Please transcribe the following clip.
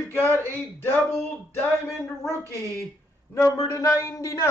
Got a double diamond rookie, number to 99.